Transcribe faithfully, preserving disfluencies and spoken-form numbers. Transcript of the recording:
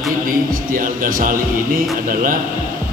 Di Setia Al-Ghazali ini adalah.